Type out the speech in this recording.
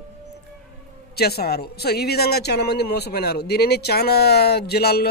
చేస్తున్నారు. సో ఈ విధంగా చాలా మంది మోసపోయినారు. దీనిని చాలా జిల్లాల్లో.